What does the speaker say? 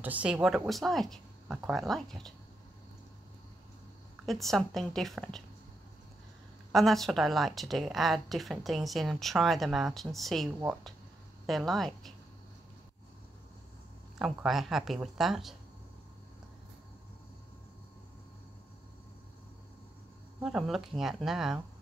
To see what it was like. I quite like it. It's something different. And that's what I like to do, add different things in and try them out and see what they're like. I'm quite happy with that. What I'm looking at now